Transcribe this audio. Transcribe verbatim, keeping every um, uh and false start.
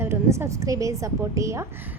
അവരൊന്ന് സബ്സ്ക്രൈബ് ചെയ്ത് സപ്പോർട്ട് ചെയ്യുക.